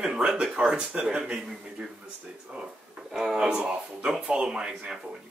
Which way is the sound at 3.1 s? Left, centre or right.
Centre.